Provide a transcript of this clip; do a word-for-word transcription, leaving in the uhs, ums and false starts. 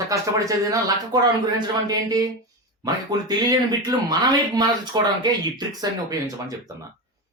కష్టపడి చదివినా లక్ కూడా అనుగ్రహించడం అంటే ఏంటి? మనకి కొన్ని తెలియలేని బిట్లు మనమే మరల్చుకోవడానికే ఈ ట్రిక్స్ అన్ని ఉపయోగించమని చెప్తున్నా.